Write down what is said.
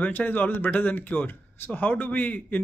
Prevention is always better than cure. So how do we